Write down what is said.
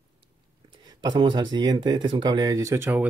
Pasamos al siguiente. Este es un cable 18 a